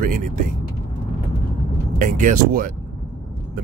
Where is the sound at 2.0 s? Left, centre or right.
Right.